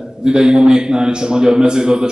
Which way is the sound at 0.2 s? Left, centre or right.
Right.